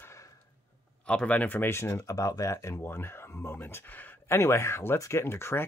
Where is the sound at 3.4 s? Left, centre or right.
Left.